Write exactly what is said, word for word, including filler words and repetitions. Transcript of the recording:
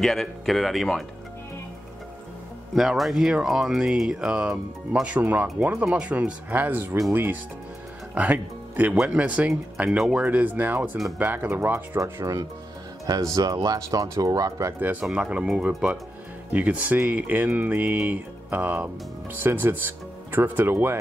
Get it, get it out of your mind. Now right here on the um, mushroom rock, one of the mushrooms has released. I, it went missing. I know where it is now. It's in the back of the rock structure and has uh, latched onto a rock back there, so I'm not gonna move it, but you can see in the, um, since it's drifted away,